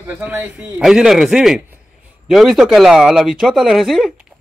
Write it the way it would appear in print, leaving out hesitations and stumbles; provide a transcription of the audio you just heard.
Persona ahí sí. Ahí sí le recibe. Yo he visto que a la bichota le recibe.